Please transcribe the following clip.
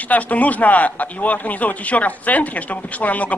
Считаю, что нужно его организовывать еще раз в центре, чтобы пришло намного.